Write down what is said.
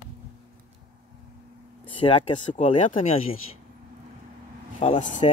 Será que é suculenta, minha gente? Fala sério.